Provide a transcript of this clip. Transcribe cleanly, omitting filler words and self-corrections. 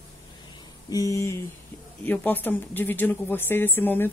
E eu posso estar dividindo com vocês esse momento.